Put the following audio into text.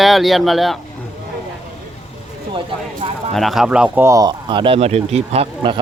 แล้วเรียนมาแล้ว นะครับ เราก็ได้มาถึงที่พักนะครับ